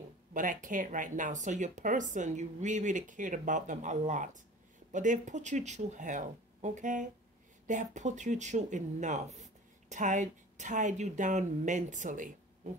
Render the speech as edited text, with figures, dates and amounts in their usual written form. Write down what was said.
But I can't right now. So your person, you really, really cared about them a lot. But they've put you through hell, okay? They have put you through enough. Tied you down mentally.